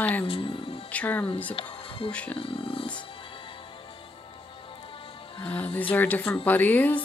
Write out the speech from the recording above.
Charms, potions. These are different buddies.